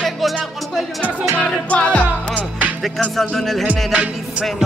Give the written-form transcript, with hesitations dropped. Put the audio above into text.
Tengo el agua al cuello y la soga arrepada. Descansando en el Generalife.